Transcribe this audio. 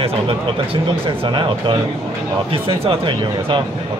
어떤 진동 센서나 어떤 빛 센서 같은 걸 이용해서.